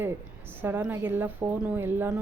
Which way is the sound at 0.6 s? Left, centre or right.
Centre.